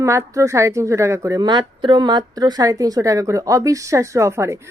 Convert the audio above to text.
মাত্র 350 টাকা করে, মাত্র মাত্র 350 টাকা করে, অবিশ্বাস্য অফারে।